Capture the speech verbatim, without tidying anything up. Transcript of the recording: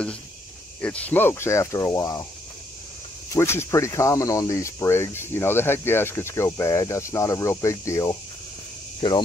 It smokes after a while, which is pretty common on these brigs. You know, the head gaskets go bad. That's not a real big deal. Could